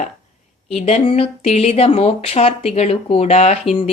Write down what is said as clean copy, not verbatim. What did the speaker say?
ಇದನ್ನು ತಿಳಿದ ಮೋಕ್ಷಾರ್ಥಿಗಳು ಕೂಡ ಹಿಂದಿನ.